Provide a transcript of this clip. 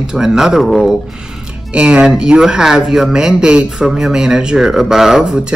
To another role, and you have your mandate from your manager above who